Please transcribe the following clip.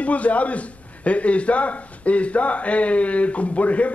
Tipos de aves. Está como por ejemplo.